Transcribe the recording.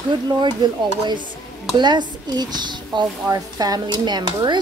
Good Lord will always bless each of our family members.